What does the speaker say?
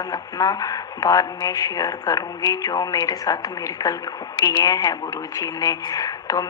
अपना बाद में शेयर करूंगी जो मेरे साथ मिरेकल किए हैं गुरुजी ने। तो।